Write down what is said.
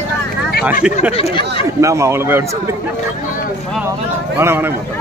என்னம்மா அவங்கள போய் அப்படி சொல்லி வேணாம் வேணாம்மா.